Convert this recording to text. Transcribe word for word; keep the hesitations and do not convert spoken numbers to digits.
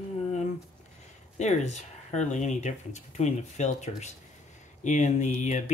Um, there is hardly any difference between the filters in the uh,